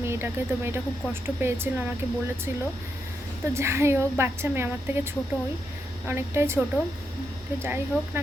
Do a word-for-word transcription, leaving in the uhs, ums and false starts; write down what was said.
মেয়েটাকে। তো মেয়েটা খুব কষ্ট পেয়েছিল, আমাকে বলেছিল। তো যাই হোক, বাচ্চা মেয়ে, আমার থেকে ছোটোই, অনেকটাই ছোটো। তো যাই হোক না।